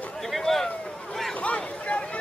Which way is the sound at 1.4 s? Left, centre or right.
Left.